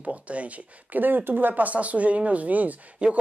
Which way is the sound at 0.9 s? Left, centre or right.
Right.